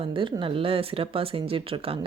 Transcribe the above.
வந்து நல்ல சிறப்பாக செஞ்சிட்ருக்காங்க.